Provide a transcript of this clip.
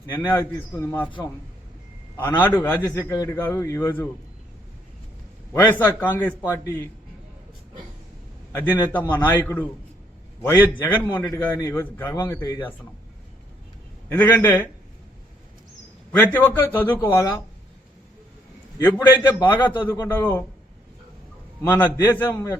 నిర్ణయాలు తీసుకుంది మాత్రం ఆనాడు రాజశేఖర రెడ్డి గారు, ఈరోజు వైఎస్ఆర్ కాంగ్రెస్ పార్టీ అధినేత మా నాయకుడు వైఎస్ జగన్మోహన్ రెడ్డి గారిని ఈరోజు గర్వంగా తెలియజేస్తున్నాం. ఎందుకంటే ప్రతి ఒక్కరు చదువుకోవాలా. ఎప్పుడైతే బాగా చదువుకుంటారో మన దేశం యొక్క